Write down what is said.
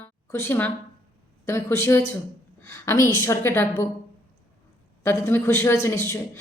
খুশি মা? তুমি খুশি হয়েছো? আমি ঈশ্বরকে ডাকবো, তাতে তুমি খুশি হয়েছো নিশ্চয়ই।